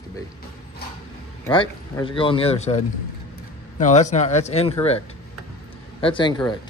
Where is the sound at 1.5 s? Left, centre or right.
Centre.